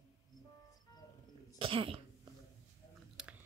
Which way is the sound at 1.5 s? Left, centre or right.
Right.